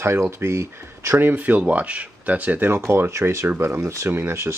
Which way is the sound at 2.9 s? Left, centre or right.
Right.